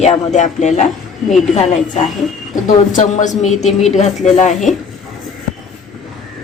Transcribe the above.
यामध्ये आपल्याला मीठ घालायचं आहे. तर 2 चम्मच मी इथे मीठ घातलेलं आहे.